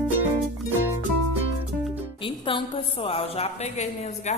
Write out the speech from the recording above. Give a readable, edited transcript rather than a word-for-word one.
Então, pessoal, já peguei minhas garrafas.